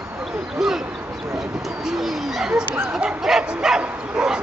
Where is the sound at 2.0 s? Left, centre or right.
Centre.